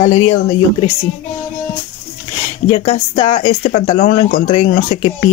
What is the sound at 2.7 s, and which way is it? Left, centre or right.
Speech, left.